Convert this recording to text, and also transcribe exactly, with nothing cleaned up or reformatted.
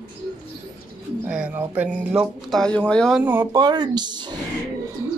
Ayan, open loop tayo ngayon mga pards.